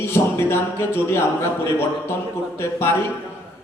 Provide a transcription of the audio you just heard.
এই সংবিধানকে যদি আমরা পরিবর্তন করতে পারি।